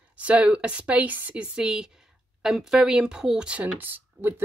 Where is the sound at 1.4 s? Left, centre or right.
Centre.